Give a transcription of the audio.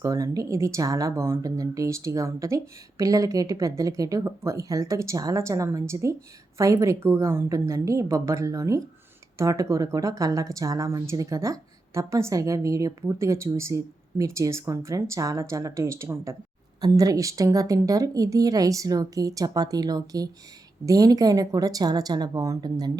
చేసుకోవాలండి. ఇది చాలా బాగుంటుందండి, టేస్టీగా ఉంటుంది. పిల్లలకేటి పెద్దలకేటి హెల్త్కి చాలా చాలా మంచిది. ఫైబర్ ఎక్కువగా ఉంటుందండి బొబ్బర్లోని. తోటకూర కూడా కళ్ళకు చాలా మంచిది కదా. తప్పనిసరిగా వీడియో పూర్తిగా చూసి మీరు చేసుకోండి ఫ్రెండ్స్, చాలా చాలా టేస్ట్గా ఉంటుంది. అందరూ ఇష్టంగా తింటారు. ఇది రైస్లోకి, చపాతీలోకి, దేనికైనా కూడా చాలా చాలా బాగుంటుందండి.